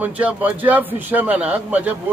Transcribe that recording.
म्हणजे म्हज्या फिशरमॅनाक, म्हज्या.